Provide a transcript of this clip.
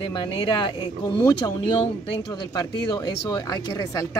De manera con mucha unión dentro del partido, eso hay que resaltar.